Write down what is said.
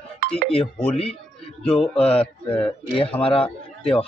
कि ये होली जो ये हमारा त्योहार।